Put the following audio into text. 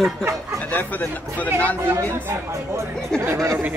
And then for the non-vegans, and then right over here.